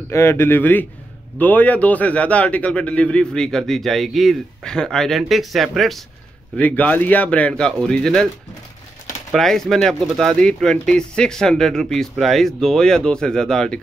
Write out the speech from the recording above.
Delivery, दो या दो से ज़्यादा आर्टिकल पे डिलीवरी फ्री कर दी जाएगी। आइडेंटिक separates, regalia brand का ओरिजिनल। प्राइस मैंने आपको बता दी 2600 रुपीज़ प्राइस। दो या दो से ज़्यादा आर्टिकल।